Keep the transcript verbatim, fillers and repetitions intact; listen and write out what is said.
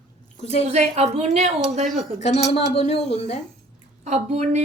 Kuzey, Kuzey abone ol de bakalım. Kanalıma abone olun de. Abone.